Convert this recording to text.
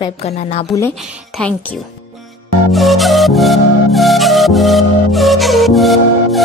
करना ना भूलें। Thank you.